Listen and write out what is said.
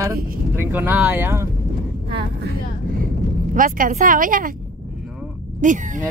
Rinconada ya. Ah. ¿Vas cansado ya? No.